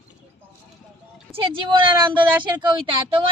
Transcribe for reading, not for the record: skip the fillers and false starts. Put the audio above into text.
জীবনানন্দ দাশের কবিতা। তোমার।